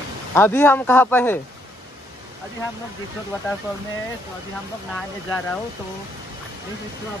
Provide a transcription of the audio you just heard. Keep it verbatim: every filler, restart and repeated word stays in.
अभी हम कहाँ पर है? अभी हम लोग दीक्षित वाटरफॉल में है, तो अभी हम लोग नहाने जा रहा हूँ। तो देख सकते हो।